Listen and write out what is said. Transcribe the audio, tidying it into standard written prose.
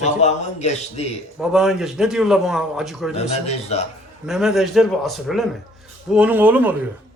Babamın geçtiği Babanın geç. Ne diyorlar buna Hacıköy'de ismi? Mehmet Ejder. Mehmet Ejder bu asıl öyle mi? Bu onun oğlu mu oluyor?